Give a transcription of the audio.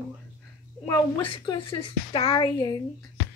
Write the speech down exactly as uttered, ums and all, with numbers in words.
Well, Whiskers is dying.